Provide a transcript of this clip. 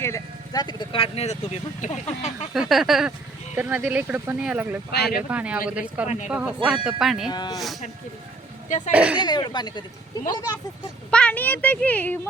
जा तिकडे काढ नाही जात तुम्ही. तर नदीला इकडं पण यायला लागलं, आलं पाणी अगोदर, कारण वाहतं पाणी. त्या साईडला नाही का एवढं पाणी कधी? पाणी येतं की.